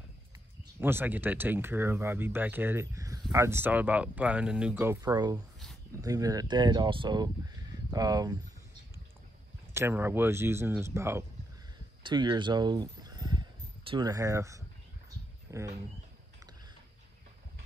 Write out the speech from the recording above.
Once I get that taken care of, I'll be back at it. I just thought about buying a new GoPro, leaving it at that also. Camera I was using is about 2 years old, 2.5, and